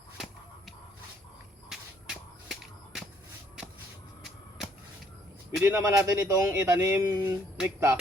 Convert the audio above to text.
Pwede naman natin itong itanim rekta.